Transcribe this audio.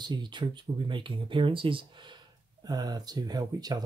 troops will be making appearances to help each other.